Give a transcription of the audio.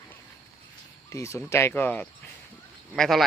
ที่สนใจก็ ไม่เท่าไหร่